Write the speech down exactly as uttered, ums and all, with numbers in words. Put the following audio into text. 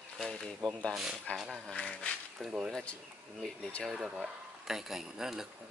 Cây thì bông tàn cũng khá là tương đối là mịn để chơi được rồi. Tay cảnh cũng rất là lực.